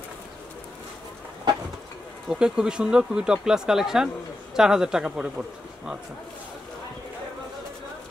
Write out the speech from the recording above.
ওকে, খুবই সুন্দর, খুবই top class collection, 4000 টাকা পড়ে পড়তে। আচ্ছা।